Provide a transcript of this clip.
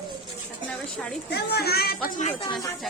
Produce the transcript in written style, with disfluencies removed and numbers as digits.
এখন আবার শাড়ি খুঁজছি, পছন্দ হচ্ছে না ঠিকঠাক।